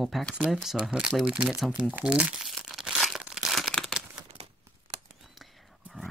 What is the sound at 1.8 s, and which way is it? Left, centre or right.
Speech, right.